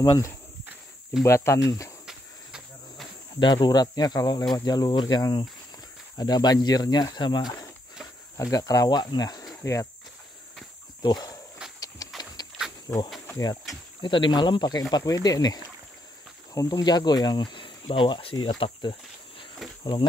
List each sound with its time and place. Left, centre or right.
1.2 s speech: left
2.0 s cricket: centre
3.3 s speech: left
8.4 s speech: left
9.6 s speech: left
11.0 s a sound: left
14.0 s speech: left
19.8 s speech: left